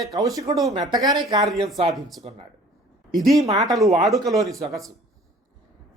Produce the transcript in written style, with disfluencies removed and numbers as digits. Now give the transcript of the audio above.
కౌశికుడు మెత్తగానే కార్యం సాధించుకున్నాడు. ఇది మాటలు వాడుకలోని సొగసు.